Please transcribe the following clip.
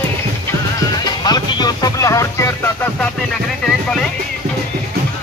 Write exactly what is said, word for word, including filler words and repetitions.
ملک یوسف لاہور شہر داتا صاحب دی نگری دے رہن والے۔